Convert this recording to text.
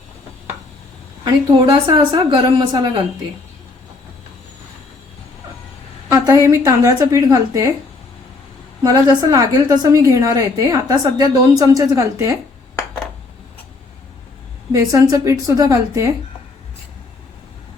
आणि थोडासा असा गरम मसाला घालते. आता हे मी तांदळाचं पीठ घालते. मला जसं लागेल तसं मी घेणार आहे ते. आता सध्या 2 चमचेच घालते. बेसनचं पीठ सुद्धा घालते.